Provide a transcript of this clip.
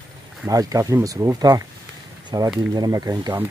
मैं आज काफ़ी मसरूफ़ था, सारा दिन जो है मैं कहीं काम।